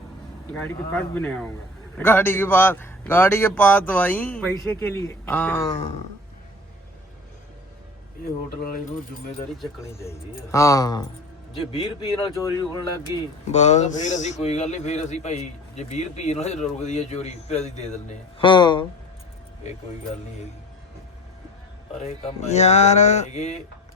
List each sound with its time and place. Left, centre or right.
0.5 s a man's voice: centre
9.6 s speech: centre
13.5 s a man's voice: left
21.9 s a man's voice: centre